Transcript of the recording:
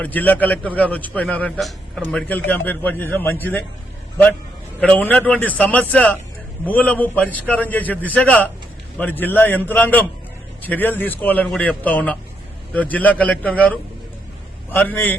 జిల్లా కలెక్టర్ గారు వచ్చిపోయినారంట, ఇక్కడ మెడికల్ క్యాంప్ ఏర్పాటు చేసినా మంచిదే. బట్ ఇక్కడ ఉన్నటువంటి సమస్య మూలము పరిష్కారం చేసే దిశగా మరి జిల్లా యంత్రాంగం చర్యలు తీసుకోవాలని కూడా చెప్తా ఉన్నా. జిల్లా కలెక్టర్ గారు వారిని.